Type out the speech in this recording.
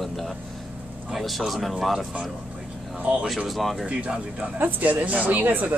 And all the shows have been a lot of fun. I wish it was longer. A few times we've done that. That's good. And well, you guys are the